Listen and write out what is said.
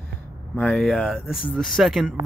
My this is the second